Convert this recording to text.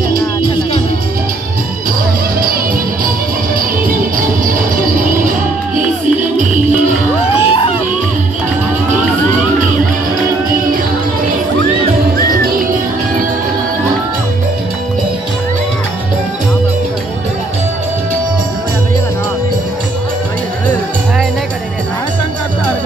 नहीं करेंगे।